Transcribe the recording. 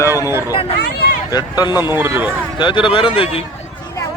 100 രൂപ. എട്ടെണ്ണം 100 രൂപ. ചേച്ചിയുടെ പേരെന്താ ചേച്ചി?